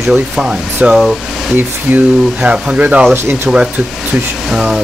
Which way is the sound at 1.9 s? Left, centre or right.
Right.